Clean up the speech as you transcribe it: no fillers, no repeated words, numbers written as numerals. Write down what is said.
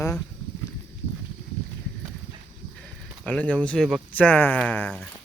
얼른 염소이 먹자.